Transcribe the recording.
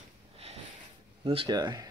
This guy.